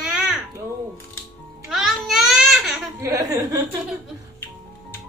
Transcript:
Vô. Ngon nha.